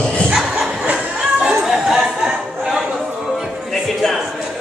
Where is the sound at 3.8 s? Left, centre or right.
Centre.